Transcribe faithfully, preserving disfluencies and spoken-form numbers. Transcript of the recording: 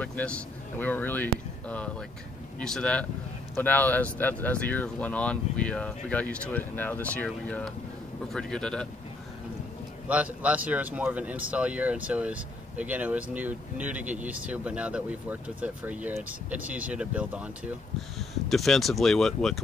Quickness, and we weren't really uh, like used to that. But now, as as the year went on, we uh, we got used to it, and now this year we uh, we're pretty good at that. Last last year was more of an install year, and so it was, again, it was new new to get used to. But now that we've worked with it for a year, it's it's easier to build onto. Defensively, what what